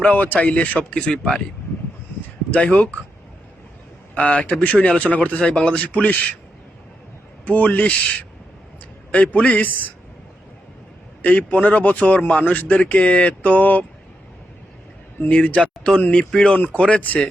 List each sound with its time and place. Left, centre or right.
0.0 s speech: left
2.5 s speech: left
4.1 s speech: left
7.4 s speech: left
9.1 s speech: left
11.2 s speech: left
15.2 s speech: left